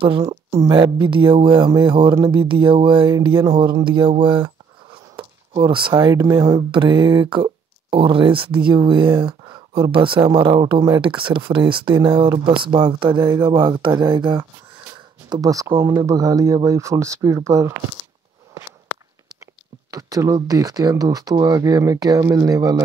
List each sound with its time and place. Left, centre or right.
0.0 s speech: centre
19.9 s speech: centre